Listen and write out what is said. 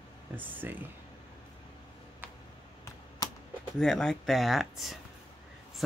Let's see. Do that like that. So